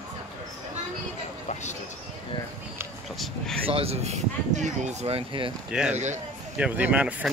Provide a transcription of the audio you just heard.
Bastard. Yeah. Size of Eagles around here. Yeah. There we go. Yeah, with the amount of French.